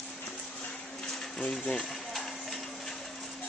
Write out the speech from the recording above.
What do you think?